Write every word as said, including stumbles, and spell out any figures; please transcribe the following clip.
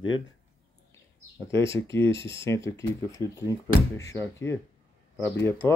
Dedo. Até esse aqui, esse centro aqui que eu fiz o trinco para fechar aqui, para abrir a porta.